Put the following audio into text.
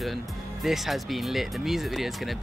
This has been lit. The music video is going to